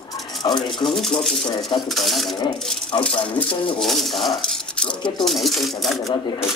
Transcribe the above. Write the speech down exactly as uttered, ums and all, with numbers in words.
और economic blockade को ऐसा तो करना है और प्राइम मिनिस्टर ने उन्होंने कहा, ब्लॉकेड तो नहीं कई जगह जगह से।